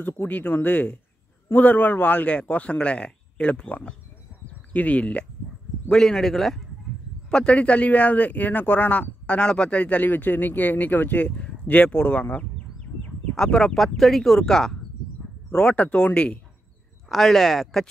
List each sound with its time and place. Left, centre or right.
0.0 s speech: left
5.9 s speech: centre
7.2 s speech: centre
15.5 s speech: centre
17.1 s speech: centre